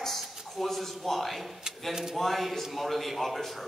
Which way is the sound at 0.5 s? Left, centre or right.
Centre.